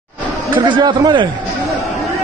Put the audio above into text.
Кіргізбей жатыр ма, не?